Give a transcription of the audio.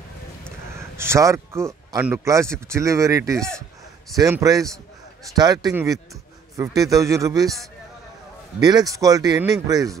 Shark and classic chilli varieties same price, starting with 50,000 rupees. Deluxe quality ending price.